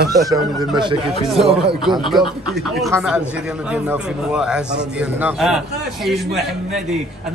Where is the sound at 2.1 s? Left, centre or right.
Centre.